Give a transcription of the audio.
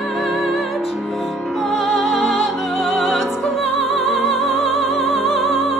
Ballads.